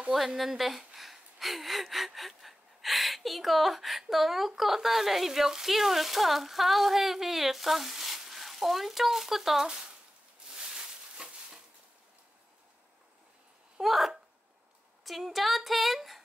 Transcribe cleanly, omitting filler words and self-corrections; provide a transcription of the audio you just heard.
고 했는데 이거 너무 커다래. 몇 킬로일까? How heavy일까? 엄청 크다. 와, 진짜 10?